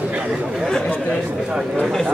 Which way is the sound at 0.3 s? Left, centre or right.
Centre.